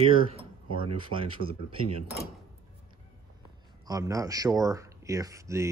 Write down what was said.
Here, or a new flange for the pinion. I'm not sure if the